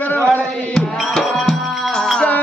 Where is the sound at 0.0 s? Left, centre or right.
Left.